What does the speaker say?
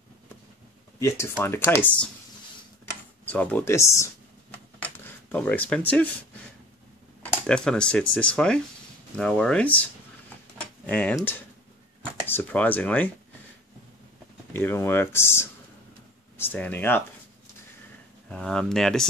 Yet to find a case. So I bought this. Not very expensive. Definitely sits this way, no worries. And surprisingly, even works standing up. Now this